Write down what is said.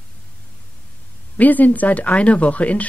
Wir sind seit einer Woche in